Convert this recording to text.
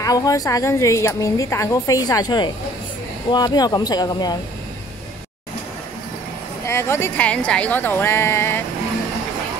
爆開晒，跟住入面啲蛋糕飛晒出嚟。哇！邊個敢食啊？咁樣？嗰啲艇仔嗰度咧。